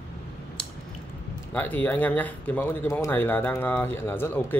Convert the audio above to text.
Đấy thì anh em nhé, những cái mẫu này là đang hiện là rất ok.